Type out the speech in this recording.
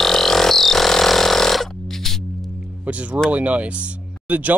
Which is really nice. The jump